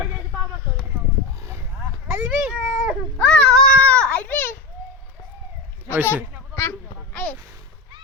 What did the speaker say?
Alvi. Oh, Alvi. হয়েছে।